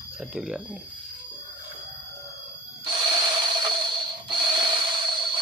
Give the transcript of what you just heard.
Bisa dilihat nih.